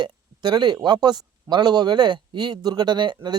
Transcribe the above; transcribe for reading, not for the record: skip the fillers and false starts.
ತೆರಳಿ ವಾಪಸ್ ಮರಳುವ ವೇಳೆ ಈ ದುರ್ಘಟನೆ ನಡೆದಿದೆ.